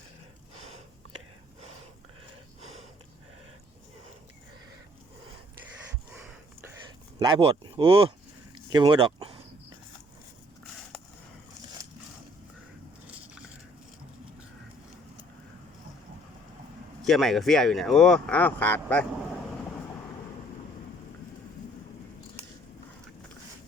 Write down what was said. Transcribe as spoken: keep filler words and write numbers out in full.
หลายโพดโอ้เก็บหมดดอก เกี้ยใหม่กับเฟียอยู่เนี่ยโอ้อ้าวขาดไป